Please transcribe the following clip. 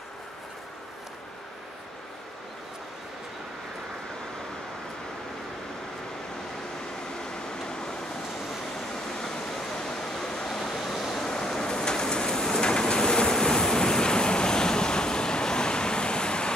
(no speech)